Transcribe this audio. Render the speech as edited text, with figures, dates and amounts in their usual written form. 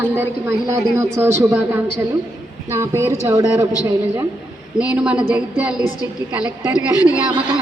అందరికీ మహిళా దినోత్సవ శుభాకాంక్షలు. నా పేరు చౌడారపు శైలజ. నేను మన జగిత్యాల డిస్టిక్కి కలెక్టర్గా నియామకం.